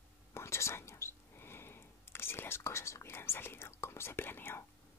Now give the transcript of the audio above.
Muchos años. Y si las cosas hubieran salido como se planeó,